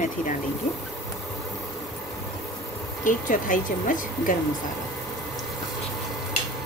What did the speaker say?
मेथी डालेंगे, 1/4 चम्मच गरम मसाला।